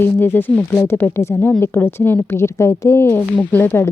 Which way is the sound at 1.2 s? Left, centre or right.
Left.